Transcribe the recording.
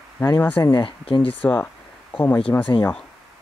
なりませんね。現実はこうもいきませんよ。